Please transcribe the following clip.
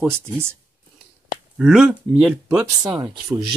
Frosties. Le miel Pops, hein, qu'il faut